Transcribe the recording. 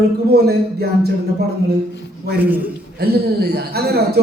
പോലെ ധ്യാൻ ചേട്ടന്റെ പടങ്ങള് വരുന്നത്. അല്ലല്ല. അല്ലല്ല.